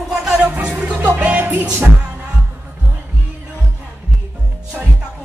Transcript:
Guardar a voz porque eu tô bad bitch, nah, nah, porque eu tô li, look at me. Shorty tá com.